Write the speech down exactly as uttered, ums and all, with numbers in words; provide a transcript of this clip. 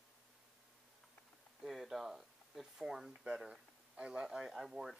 It uh, it formed better. I, let I, I wore it.